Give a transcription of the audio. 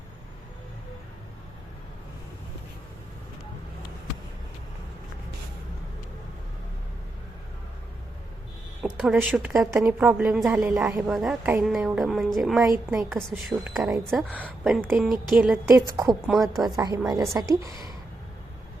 थोडं शूट करताना प्रॉब्लेम झालेला आहे बघा, काहींना एवढं म्हणजे माहीत नाही कसं शूट करायचं, पण त्यांनी केलं तेच खूप महत्त्वाचं आहे माझ्यासाठी.